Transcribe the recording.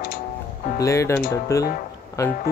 Blade and a drill, and two